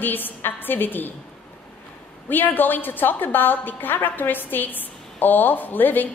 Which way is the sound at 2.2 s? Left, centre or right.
Left.